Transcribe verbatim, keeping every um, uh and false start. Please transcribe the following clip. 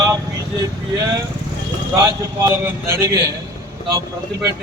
ಬಿಜೆಪಿಯ ರಾಜ್ಯಪಾಲರ ನಡೆಗೆ ನಾವು ಪ್ರತಿಭಟನೆ.